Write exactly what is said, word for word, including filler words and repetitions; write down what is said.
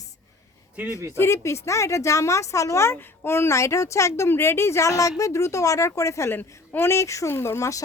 Three piece. Three piece না, এটা জামা, সালোয়ার, ওড়না। এটা হচ্ছে একদম রেডি, যা লাগবে দ্রুত অর্ডার করে ফেলেন। অনেক সুন্দর, মাশাআল্লাহ।